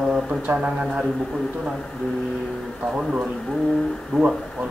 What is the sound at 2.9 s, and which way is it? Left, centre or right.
Speech, right.